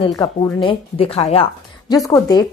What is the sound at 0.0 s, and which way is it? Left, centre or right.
A woman's voice, centre.